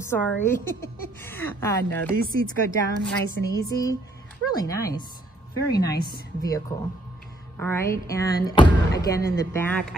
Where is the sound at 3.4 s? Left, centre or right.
Left.